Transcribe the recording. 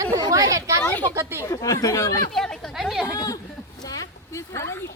ถือว่าเหตุการณ์นี้ปกติ ไม่มีอะไรเกิดขึ้นนะ ดิฉันหยิบ